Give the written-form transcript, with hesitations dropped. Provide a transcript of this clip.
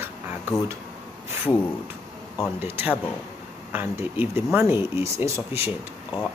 A good food on the table, and if the money is insufficient or